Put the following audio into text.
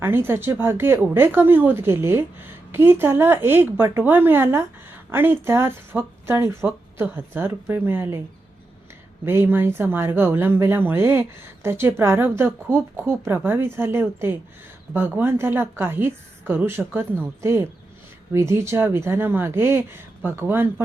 आणि त्याचे भाग्य एवढे कमी होत गेले की त्याला एक बटवा मिळाला आणि त्यात फक्त आणि फक्त 1000 रुपये मिळाले. बेईमानीचा मार्ग अवलंबल्यामुळे त्याचे प्रारब्ध खूप खूप प्रभावी झाले होते. भगवान त्याला काहीच करू शकत नव्हते. विधीच्या विधानामागे भगवान पण.